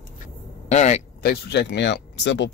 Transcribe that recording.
Alright, thanks for checking me out. Simple.